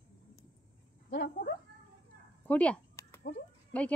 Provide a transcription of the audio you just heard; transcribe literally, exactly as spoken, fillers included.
खोटिया। भाई।